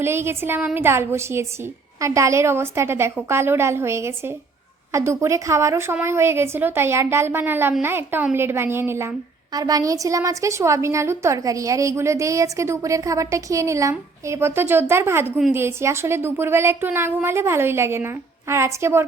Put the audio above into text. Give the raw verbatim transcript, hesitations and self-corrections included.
ভুলেই গেছিলাম আমি ডাল বসিয়েছি। আর ডালের অবস্থাটা দেখো, কালো ডাল হয়ে গেছে। আর দুপুরে খাওয়ারও সময় হয়ে গেছিলো, তাই আর ডাল বানালাম না, একটা অমলেট বানিয়ে নিলাম। আর বানিয়েছিলাম আজকে সোয়াবিন আলুর তরকারি, আর এইগুলো দিয়েই আজকে দুপুরের খাবারটা খেয়ে নিলাম। এরপর তো জোরদার ভাত ঘুম দিয়েছি। আসলে দুপুরবেলা একটু না ঘুমালে ভালোই লাগে না। আর আজকে বর।